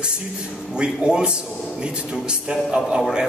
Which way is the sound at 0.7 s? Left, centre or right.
Centre.